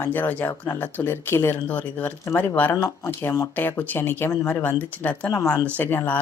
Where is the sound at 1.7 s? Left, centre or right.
Centre.